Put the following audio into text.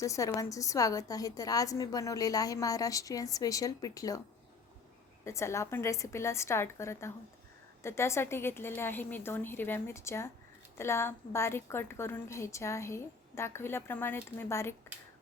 सर्वांचं स्वागत आहे. तर आज मी बनवलेलं आहे महाराष्ट्रीयन स्पेशल पिठलं. तर चला आपण रेसिपीला स्टार्ट करत आहोत. तर त्यासाठी घेतलेले आहे मी 2 हिरव्या मिरच्या, त्याला बारीक कट करून घ्यायच्या आहे. दाखविल्याप्रमाणे तुम्ही बारीक.